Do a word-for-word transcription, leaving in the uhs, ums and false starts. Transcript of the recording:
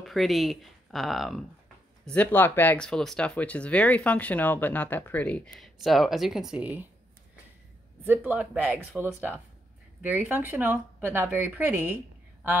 Pretty um, Ziploc bags full of stuff, which is very functional, but not that pretty. So as you can see, Ziploc bags full of stuff. Very functional, but not very pretty.